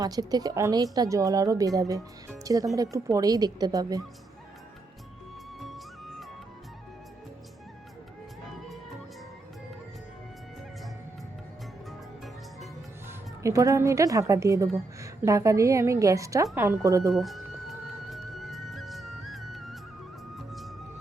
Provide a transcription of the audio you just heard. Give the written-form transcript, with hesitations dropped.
মাছের থেকে অনেকটা জল আরও বেরাবে, সেটা তোমরা একটু পরেই দেখতে পাবে। এরপরে আমি এটা ঢাকা দিয়ে দেবো। ঢাকা দিয়ে আমি গ্যাসটা অন করে দেবো।